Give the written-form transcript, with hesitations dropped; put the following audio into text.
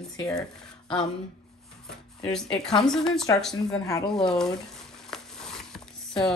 Here. It comes with instructions on how to load. So.